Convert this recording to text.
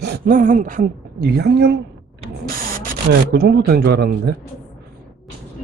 난 한 2학년? 네, 그 정도 되는 줄 알았는데.